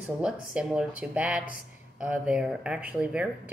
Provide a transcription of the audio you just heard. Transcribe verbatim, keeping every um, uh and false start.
Look similar to bats, uh, they're actually very